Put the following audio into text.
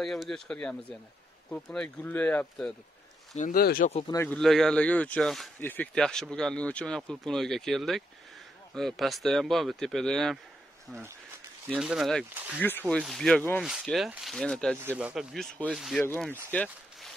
Video chiqarganmiz yana. Qulupnay gullayapti deb. Endi o'sha qulupnay gullaganligi uchun, effekt yaxshi bo'lganligi uchun mana qulupnoyga keldik. Pastda ham bor, tepada ham. Endi mana 100% biogumusga yana tajriba qilib 100% biogumusga.